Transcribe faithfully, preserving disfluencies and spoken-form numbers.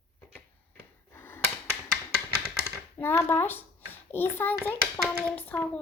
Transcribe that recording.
Ne haber? İyi sen Jack? Ben deyim, sağ ol.